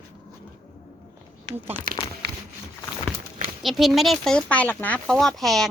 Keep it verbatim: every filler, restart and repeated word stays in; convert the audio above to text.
นี่จ้ะ ยายพินไม่ได้ซื้อไปหรอกนะ เพราะว่าแพง